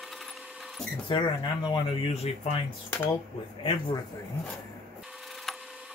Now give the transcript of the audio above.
Considering I'm the one who usually finds fault with everything.